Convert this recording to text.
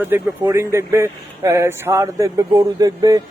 দেখবে, ফড়িং দেখবে, ষাঁড় দেখবে, গরু দেখবে।